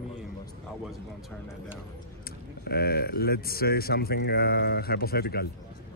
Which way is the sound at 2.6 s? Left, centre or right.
Left.